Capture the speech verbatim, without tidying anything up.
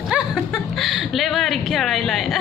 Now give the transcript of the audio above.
लय भारी खेळायला.